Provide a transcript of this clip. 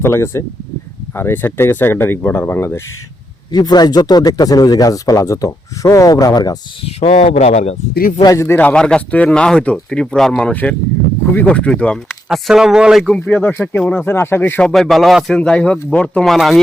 চলে গেছে, আর এই সাইডটা গেছে একটা ডাইরেক্ট বর্ডার বাংলাদেশ। ত্রিপুরায় যত দেখতেছেন ওই যে গাছপালা যত সব রাবার গাছ, সব রাবার গাছ। ত্রিপুরায় যদি রাবার গাছ তৈরি না হইতো ত্রিপুরার মানুষের খুবই কষ্ট হইতো। আমি আসসালামু আলাইকুম প্রিয় দর্শক, কেমন আছেন? আশা করি সবাই ভালো আছেন। যাই হোক, বর্তমান আমি